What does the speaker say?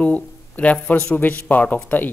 Refers to which part of the